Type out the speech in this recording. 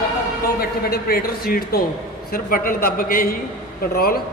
توں بیٹھے بیٹھے آپریٹر سیٹ توں صرف بٹن دب کے ہی کنٹرول۔